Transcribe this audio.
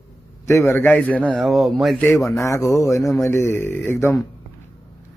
त्यही भएर गाइज होइन, अब मैले त्यही भन्न आएको हो होइन। मैले एकदम।